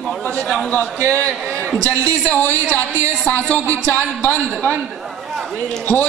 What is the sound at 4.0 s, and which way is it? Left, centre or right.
Speech, left.